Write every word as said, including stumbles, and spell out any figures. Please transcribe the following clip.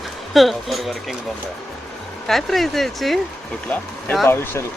Proper working pump आहे. काय price आहे याची? कुठला? हे बावीसशे.